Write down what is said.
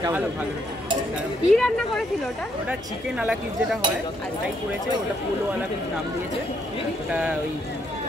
ভালো ভালো। কি রান্না করেছিল ওটা? ওটা চিকেন আলাকির যেটা হয় ওটাই করেছে, ওটা পোলো আলাকির নাম দিয়েছে ওটা ওই।